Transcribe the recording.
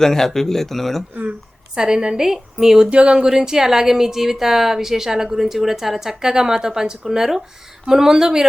Happy feel అవుతుంది madam. సరేనండి, మీ ఉద్యోగం గురించి అలాగే మీ జీవిత విశేషాల గురించి కూడా చాలా చక్కగా మాతో పంచుకున్నారు. మున్ముందు మీరు.